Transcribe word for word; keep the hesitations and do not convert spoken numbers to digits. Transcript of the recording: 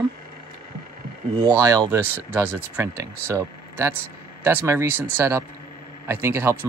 While this does its printing. So that's, that's my recent setup. I think it helps.